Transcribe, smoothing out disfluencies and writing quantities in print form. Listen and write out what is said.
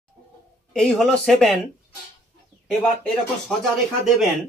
এই হলো 7। এবার এরকম সোজা রেখা দেবেন।